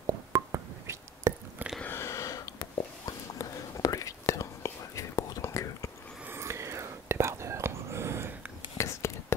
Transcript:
Plus vite. Voilà, il fait beau donc débardeur, casquette.